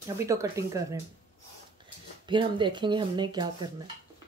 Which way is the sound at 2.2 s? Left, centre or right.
Centre.